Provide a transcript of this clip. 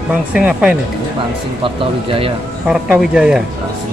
Bangsing apa ini? Ini Bangsing Partawijaya. Partawijaya. Bangsing.